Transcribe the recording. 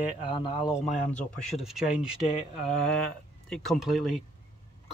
And I'll hold my hands up, I should have changed it. It completely